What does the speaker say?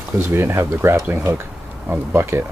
because we didn't have the grappling hook on the bucket.